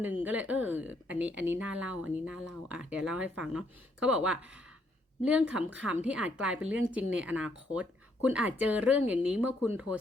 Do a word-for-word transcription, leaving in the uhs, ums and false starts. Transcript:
หนึ่งก็เลยเออ อันนี้อันนี้น่าเล่า อันนี้น่าเล่าอ่ะเดี๋ยวเล่าให้ฟังเนาะเขาบอกว่า เรื่องขำๆที่อาจกลายเป็นเรื่องจริงในอนาคต คุณอาจเจอเรื่องอย่างนี้เมื่อคุณโทร